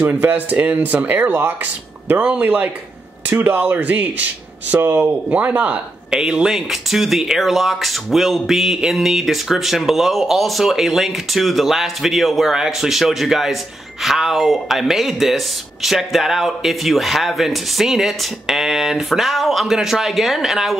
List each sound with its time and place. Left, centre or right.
0.0 s speech: right; by 20.7 s centre